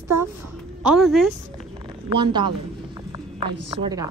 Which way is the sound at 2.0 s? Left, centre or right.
Centre.